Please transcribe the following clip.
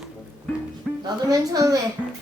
나도 맨 처음에.